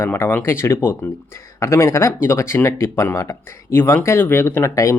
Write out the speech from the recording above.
అనమాట, వంకాయ చెడిపోతుంది. అర్థమైంది కదా? ఇది ఒక చిన్న టిప్ అనమాట. ఈ వంకాయలు వేగుతున్న టైం.